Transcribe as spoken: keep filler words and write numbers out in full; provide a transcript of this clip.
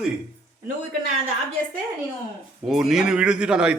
నువ్వు ఇక్కడ నా ఆఫ్ చేస్తే నేను. ఓ, నేను వీడియో తీయటాను.